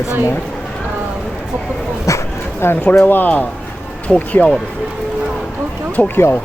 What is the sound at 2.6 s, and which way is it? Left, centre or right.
Speech, left.